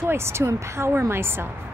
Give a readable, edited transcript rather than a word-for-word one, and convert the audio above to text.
Choice to empower myself.